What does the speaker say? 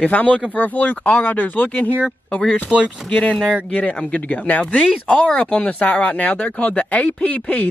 If I'm looking for a fluke, all I gotta do is look in here. Over here's flukes. Get in there, get it. I'm good to go. Now, these are up on the site right now. They're called the APP.